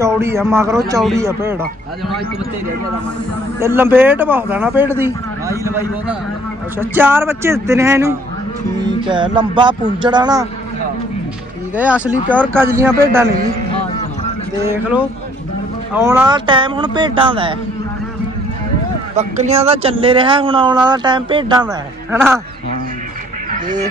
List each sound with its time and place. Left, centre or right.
0.0 s a man's voice: centre
3.6 s a man's voice: centre
9.1 s a man's voice: centre
11.7 s a man's voice: centre
14.6 s a man's voice: centre
19.1 s a man's voice: centre